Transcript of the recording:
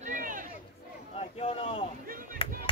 Dai, Chiono!